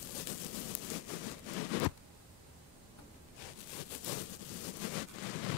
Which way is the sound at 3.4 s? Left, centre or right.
Left.